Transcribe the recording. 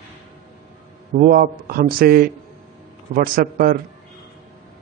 वो आप हमसे व्हाट्सएप पर।